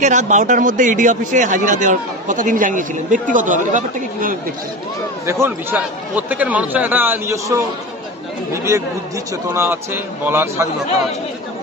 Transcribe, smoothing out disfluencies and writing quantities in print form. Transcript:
রাত 12টার মধ্যে ইডি অফিসে হাজিরা দেওয়ার কথা তিনি জানিয়েছিলেন ব্যক্তিগতভাবে, এই ব্যাপারটাকে কিভাবে দেখছেন? দেখুন, বিষয় প্রত্যেকের মানুষের একটা নিজস্ব বিবেক, বুদ্ধি, চেতনা আছে, বলার স্বাধীনতা আছে।